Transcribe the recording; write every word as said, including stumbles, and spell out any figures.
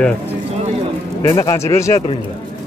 Endi qancha berishyapti bunga?